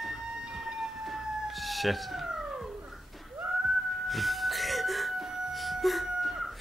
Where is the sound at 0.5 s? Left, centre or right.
Centre.